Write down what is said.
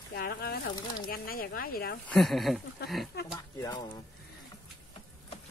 Trời đất ơi, cái thùng của thằng Danh nãy giờ có gì đâu. Có bắt gì đâu mà.